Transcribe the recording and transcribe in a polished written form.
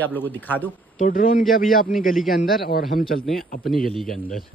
आप लोगों को दिखा दूं। तो ड्रोन गया भैया अपनी गली के अंदर और हम चलते हैं अपनी गली के अंदर।